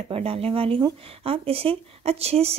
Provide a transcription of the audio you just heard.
Paper डालने वाली हूँ। आप इसे अच्छे से।